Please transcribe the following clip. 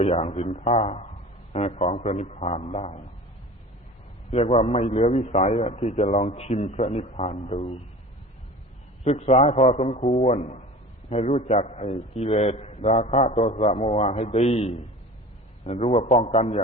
อย่างสินค้า ของพระนิพพานได้ เรียกว่าไม่เหลือวิสัยที่จะลองชิมพระนิพพานดู ศึกษาพอสมควร ให้รู้จักไอ้กิเลสราคะโทสะโมหะให้ดี รู้ว่าป้องกันอย่าง